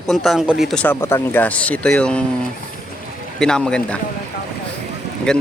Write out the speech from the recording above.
Puntahan ko dito sa Batangas, ito yung pinakamaganda. Ganda.